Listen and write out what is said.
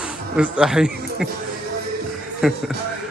مستحيل.